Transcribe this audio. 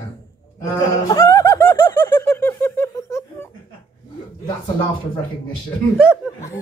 That's a laugh of recognition.